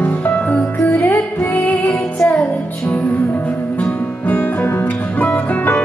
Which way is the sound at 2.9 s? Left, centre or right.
Left.